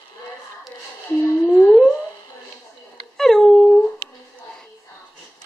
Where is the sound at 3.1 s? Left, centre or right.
Centre.